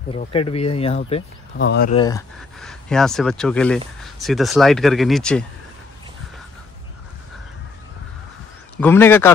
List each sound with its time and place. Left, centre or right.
0.1 s speech: centre
2.0 s speech: centre
8.7 s speech: centre